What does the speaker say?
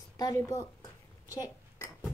Storybook, check.